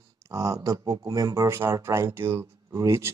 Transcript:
the POCO members are trying to reach.